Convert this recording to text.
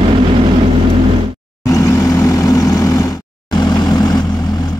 (no speech)